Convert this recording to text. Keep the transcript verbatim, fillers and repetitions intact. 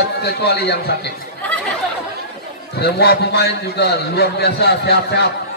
Kecuali yang sakit. Semua pemain juga luar biasa sehat-sehat.